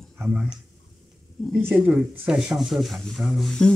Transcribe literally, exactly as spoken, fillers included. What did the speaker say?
係咪？呢些就在上色彩就得咯。嗯。